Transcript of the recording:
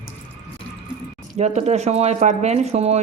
যতটা সময় পারবেন সময়।